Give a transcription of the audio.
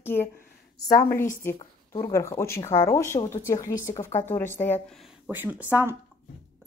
Сам листик тургор очень хороший, вот у тех листиков, которые стоят. В общем, сам